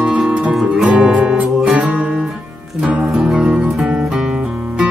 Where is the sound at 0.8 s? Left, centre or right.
Centre.